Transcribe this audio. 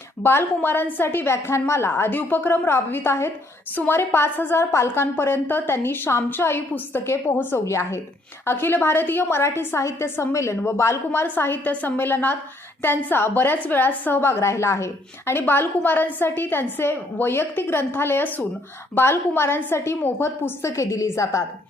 बालकुमारांसाठी व्याख्यानमाला आदी उपक्रम राबवित आहेत. सुमारे 5000 पालकांपर्यंत त्यांनी श्यामची आई पुस्तके पोहोचवली आहेत. अखिल भारतीय मराठी साहित्य संमेलन व बालकुमार साहित्य संमेलनात त्यांचा बऱ्याच वेळा सहभाग राहिला आहे आणि बालकुमारांसाठी त्यांचे वैयक्तिक ग्रंथालय असून बालकुमारांसाठी मोफत पुस्तके दिली जातात.